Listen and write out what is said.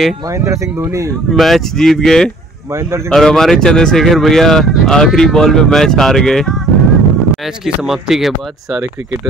Mahendra Singh Dhoni match जीत गए और हमारे चंद्रशेखर भैया आखिरी बॉल में मैच हार गए। मैच की समाप्ति के बाद सारे क्रिकेटर।